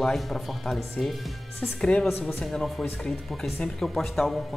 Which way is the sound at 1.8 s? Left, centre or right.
Centre.